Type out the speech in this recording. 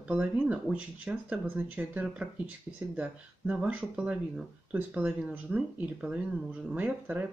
Половина очень часто обозначает, даже практически всегда, на вашу половину, то есть половину жены или половину мужа. Моя вторая.